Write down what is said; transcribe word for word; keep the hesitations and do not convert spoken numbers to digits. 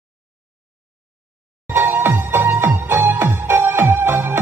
(no speech)